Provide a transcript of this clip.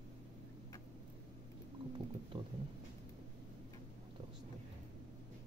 Көп болып кетті ғой деймін. Осындай.